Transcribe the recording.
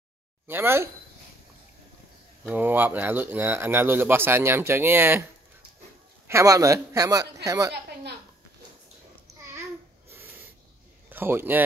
ញ៉ាំទៅងាប់ណាលួចណាអាណាលួចរបស់សែនញ៉ាំចឹងឯងហាមាត់មើលហាមាត់ហាមាត់ខូចណា។